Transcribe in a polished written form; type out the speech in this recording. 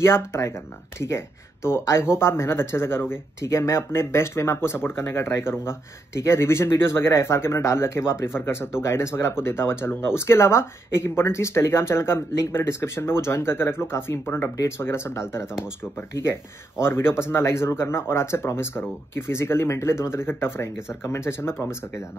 ये आप ट्राई करना, ठीक है। तो I hope आप मेहनत अच्छे से करोगे, ठीक है। मैं अपने बेस्ट वे में आपको सपोर्ट करने का ट्राई करूंगा, ठीक है। रिवीजन वीडियोस वगैरह FR के मैंने डाल रखे, वो आप प्रीफर कर सकते हो। गाइडेंस वगैरह आपको देता हुआ चलूंगा। उसके अलावा एक इंपॉर्टेंट चीज, टेलीग्राम चैनल का लिंक मेरे डिस्क्रिप्शन में, वो ज्वाइन करके रख लो। काफी इंपॉर्टेंट अपडेट्स वगैरह सब डालता रहता हूँ उसके ऊपर, ठीक है। और वीडियो पसंद आ लाइक जरूर करना, और आज से प्रॉमिस करो कि फिजिकली मेंटली दोनों तरीके से टफ रहेंगे sir. Comment section में प्रॉमिस करके जाना।